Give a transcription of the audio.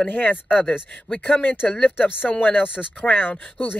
enhance others. We come in to lift up someone else's crown who's